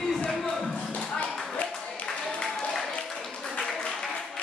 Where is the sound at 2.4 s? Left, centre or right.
Centre.